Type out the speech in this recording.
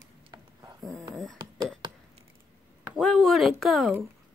Where would it go?